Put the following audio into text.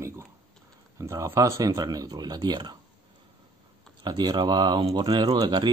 Entra la fase, entra el neutro y la tierra. La tierra va a un bornero de carril.